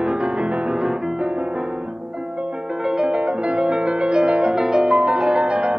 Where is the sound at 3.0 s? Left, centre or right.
Right.